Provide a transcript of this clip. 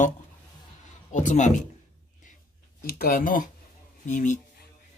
おつまみ、イカの耳。